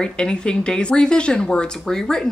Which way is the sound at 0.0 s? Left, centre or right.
Centre.